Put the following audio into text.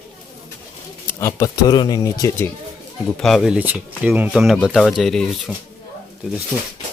આ પથ્થરોની નીચે જે ગુફા આવેલી છે એ હું તમને બતાવવા જઈ રહ્યો છું. તો દોસ્તો.